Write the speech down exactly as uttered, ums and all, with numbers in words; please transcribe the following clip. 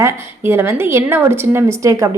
இதில் வந்து என்ன ஒரு சின்ன மிஸ்டேக் அப்படி.